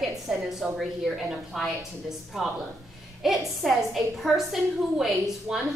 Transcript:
Sentence over here and apply it to this problem. It says a person who weighs